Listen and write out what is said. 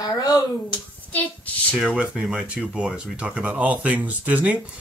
Stitch. Here with me, my two boys. We talk about all things Disney.